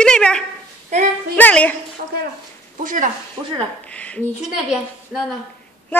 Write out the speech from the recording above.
去那边，那里。 OK 了，不是的，不是的，你去那边，那。